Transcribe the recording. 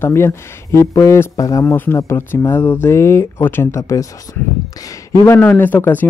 También, y pues pagamos un aproximado de 80 pesos. Y bueno, en esta ocasión.